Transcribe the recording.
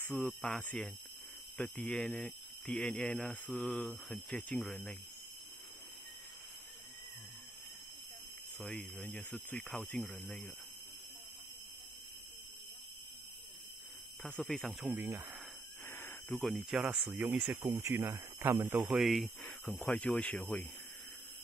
48%的 DNA 呢是很接近人类，所以人也是最靠近人类了。它是非常聪明啊！如果你教它使用一些工具呢，他们都会很快就会学会。